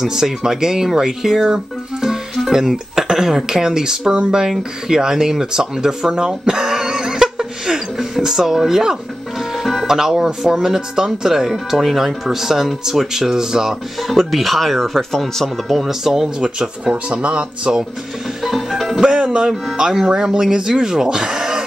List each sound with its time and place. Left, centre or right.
0.0 s speech: centre
6.1 s a sound: centre
9.6 s speech: centre
14.0 s speech: centre
15.8 s speech: centre
16.3 s speech: centre
18.4 s music: centre
18.9 s music: right
19.8 s speech: centre